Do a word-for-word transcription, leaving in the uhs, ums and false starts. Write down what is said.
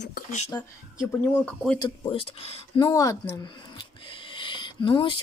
Конечно, я понимаю, какой этот поезд. Ну ладно. Но.